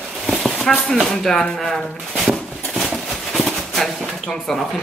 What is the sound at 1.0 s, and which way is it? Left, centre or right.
Speech, centre.